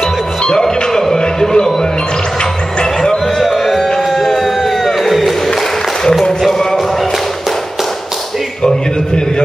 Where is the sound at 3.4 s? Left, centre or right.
Centre.